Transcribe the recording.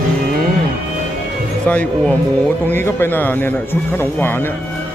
ไส้อั่วหมูตรงนี้ก็เป็นเนี่ยนะชุดขนมหวานเนี่ย